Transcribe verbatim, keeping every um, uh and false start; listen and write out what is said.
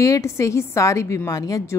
पेट से ही सारी बीमारियां जुड़।